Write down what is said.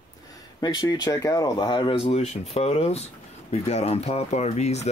Make sure you check out all the high-resolution photos we've got on poprvs.